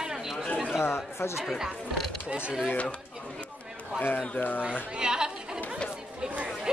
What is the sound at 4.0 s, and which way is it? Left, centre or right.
Speech, left.